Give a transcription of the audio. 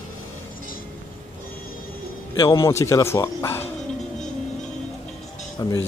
Et romantique à la fois. La musique.